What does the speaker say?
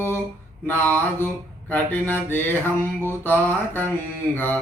నాదు కఠిన దేహంబు తాకంగా.